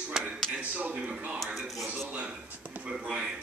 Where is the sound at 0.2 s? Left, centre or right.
Centre.